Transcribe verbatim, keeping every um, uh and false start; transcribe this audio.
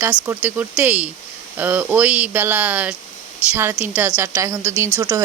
কাজ করতে করতেই ওই বেলা সাড়ে তিনটা চারটা, এখন তো দিন ছোট।